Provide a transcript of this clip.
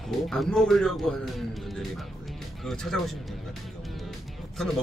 안 먹으려고 하는 분들이 많거든요. 그 찾아오신 분 같은 경우는 저는.